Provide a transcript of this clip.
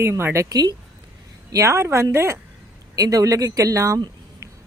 அடக்கி யார் வந்து இந்த உலகுக்கெல்லாம்.